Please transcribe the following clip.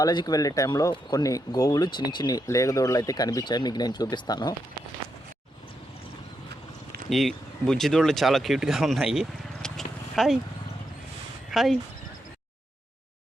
కాలేజీకి వెళ్ళే టైంలో కొన్ని గోవులు, చిన్ని చిన్ని లేగదూడలు అయితే కనిపించాయి. మీకు నేను చూపిస్తాను. ఈ బుజ్జి దూడలు చాలా క్యూట్గా ఉన్నాయి. Hi hi.